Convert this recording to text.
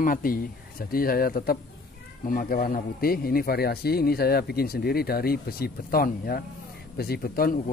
Mati. Jadi saya tetap memakai warna putih. Ini variasi, ini saya bikin sendiri dari besi beton ya. Besi beton.